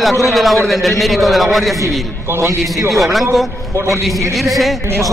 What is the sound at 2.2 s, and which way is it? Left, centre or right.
Speech, right.